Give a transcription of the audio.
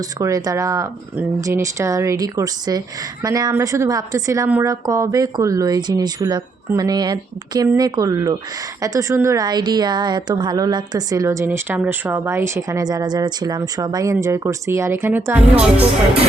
করে তারা জিনিসটা রেডি করছে। মানে আমরা শুধু ভাবতেছিলাম ওরা কবে করলো এই জিনিসগুলো, মানে কেমনে করলো, এত সুন্দর আইডিয়া, এত ভালো লাগতেছিল জিনিসটা। আমরা সবাই সেখানে যারা যারা ছিলাম সবাই এনজয় করছি। আর এখানে তো আমি অল্প কয়েকটা।